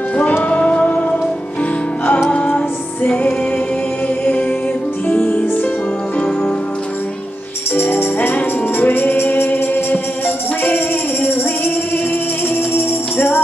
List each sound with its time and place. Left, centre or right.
0.4 s music: left
4.2 s music: left
7.7 s music: left
12.7 s jingle bell: left